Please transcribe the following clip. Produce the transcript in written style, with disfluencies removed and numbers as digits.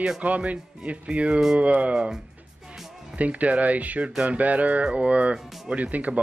A comment if you think that I should have done better, or what do you think about.